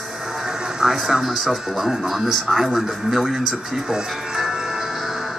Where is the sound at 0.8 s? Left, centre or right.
Right.